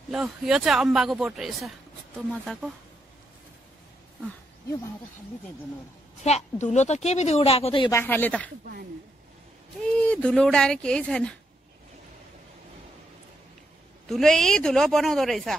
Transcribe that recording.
ल यो चाहिँ अम्बाको बोट रहेछ, कस्तो मजाको। यो भाउ त खालि धुलो। छ्या, धुलो त के विधि उडाएको त यो बाख्राले त। ए धुलो उडाएर केही छैन, धुलै धुलो बनाउँदो रहेछ।